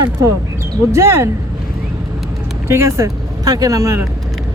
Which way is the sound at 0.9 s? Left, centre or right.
Right.